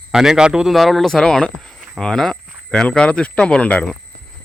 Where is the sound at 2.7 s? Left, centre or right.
Centre.